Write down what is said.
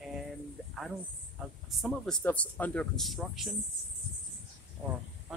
And I don't, some of the stuff's under construction or